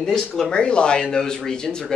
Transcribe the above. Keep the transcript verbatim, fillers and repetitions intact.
And this glomeruli in those regions are going